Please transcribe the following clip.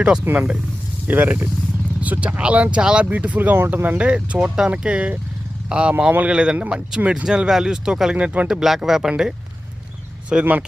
వస్తుందండి ఈ variety. So చాలా చాలా బ్యూటిఫుల్గా ఉంటుందండి చూడటానికి, మామూలుగా లేదండి. మంచి మెడిసినల్ వాల్యూస్తో కలిగినటువంటి బ్లాక్ వేప అండి. సో ఇది మనకి.